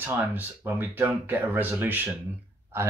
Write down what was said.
Times when we don't get a resolution.